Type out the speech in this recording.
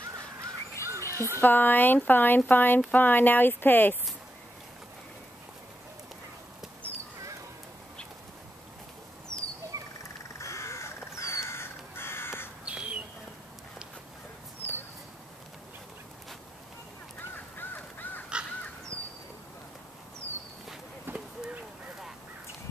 He's fine, fine, fine, fine. Now he's pissed.